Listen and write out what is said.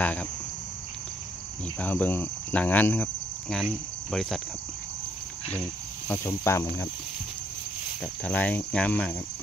ครับ นี่พามาเบิ่งหน้างานนะครับ งานบริษัทครับ เบิ่งมาชมปาล์มกันครับ แต่ทลายงามมากครับ